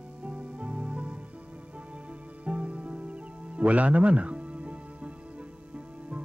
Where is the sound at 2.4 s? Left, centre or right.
Right.